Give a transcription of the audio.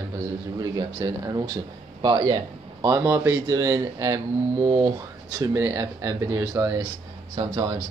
Because it was a really good episode and awesome. But yeah, I might be doing more 2-minute videos like this sometimes.